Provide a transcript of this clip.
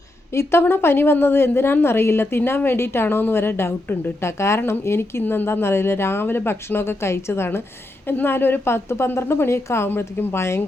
ഇത്തവണ പനി വന്നത് എന്തിനാണെന്നറിയില്ല, തിന്നാൻ വേണ്ടിയിട്ടാണോ എന്ന് വരെ ഡൗട്ടുണ്ട് കേട്ടോ. കാരണം എനിക്ക് ഇന്നെന്താണെന്നറിയില്ല, രാവിലെ ഭക്ഷണമൊക്കെ കഴിച്ചതാണ്. എന്നാലും ഒരു 10-12 മണിയൊക്കെ ആകുമ്പോഴത്തേക്കും ഭയങ്കര